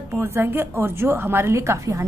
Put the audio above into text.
पहुंचाएंगे और जो हमारे लिए काफी हानि।